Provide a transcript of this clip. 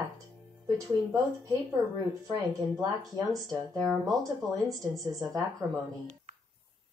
Between both Paper Route Frank and Blac Youngsta there are multiple instances of acrimony.